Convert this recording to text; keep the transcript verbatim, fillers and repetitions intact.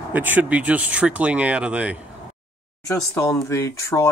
It should be just trickling out of there. Just on the tri